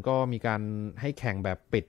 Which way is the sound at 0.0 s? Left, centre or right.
Centre.